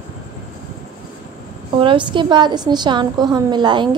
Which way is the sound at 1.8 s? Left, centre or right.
Centre.